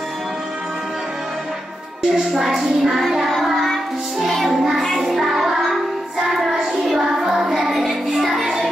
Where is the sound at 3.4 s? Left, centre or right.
Centre.